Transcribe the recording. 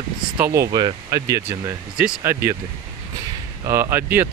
Столовая обеденная. Здесь обеды. Обед.